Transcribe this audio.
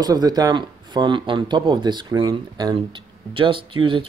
Most of the time from on top of the screen, and just use it.